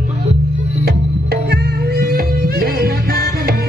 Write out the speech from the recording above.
(no speech)